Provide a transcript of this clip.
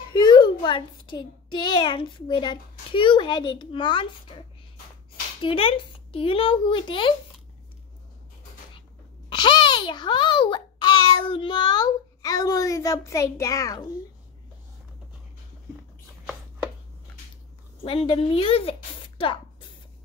Who wants to dance with a two-headed monster? Students, do you know who it is? Hey ho, Elmo! Elmo is upside down. When the music stops,